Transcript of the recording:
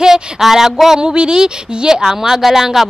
Alaga omubiri ye amwagala nga.